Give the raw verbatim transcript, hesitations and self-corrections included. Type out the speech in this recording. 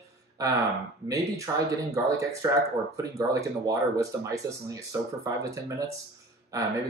Um, maybe try getting garlic extract or putting garlic in the water with the mysis and letting it soak for five to ten minutes. Uh, maybe.